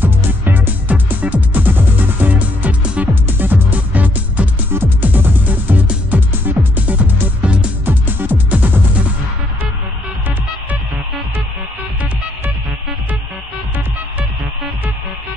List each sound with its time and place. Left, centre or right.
0.0 s music: right
3.3 s music: right; by 7.7 s centre
7.8 s music: right